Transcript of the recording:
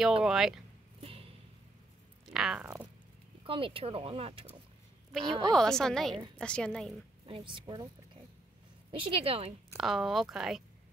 Alright. Ow. You call me a turtle. I'm not a turtle. But you are. That's our name. That's your name. My name's Squirtle. Okay. We should get going. Oh, okay.